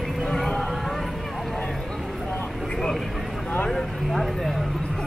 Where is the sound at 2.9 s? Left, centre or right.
Centre.